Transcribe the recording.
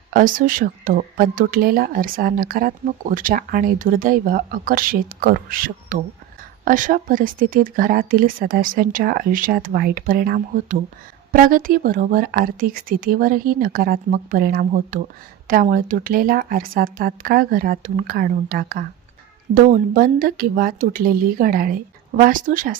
असू शकतो, पण तुटलेला आरसा नकारात्मक ऊर्जा आणि दुर्दैव आकर्षित करू शकतो. अशा परिस्थितीत घरातील सदस्यांच्या आयुष्यात वाईट परिणाम होतो. प्रगतीबरोबर आर्थिक स्थितीवरही नकारात्मक परिणाम होतो. त्यामुळे तुटलेला आरसा तात्काळ घरातून काढून टाका. 2. बंद किंवा तुटलेली घड्याळे. वास्तुशास्त्र.